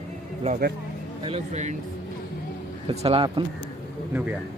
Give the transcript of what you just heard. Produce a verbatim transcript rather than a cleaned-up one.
Blogger. Hello friends. तर चला, आपण निघूया.